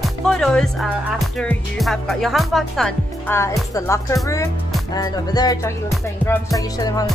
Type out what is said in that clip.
Photos after you have got your hanbok done. It's the locker room, and over there, Juggy was playing drums. Juggy, show them how.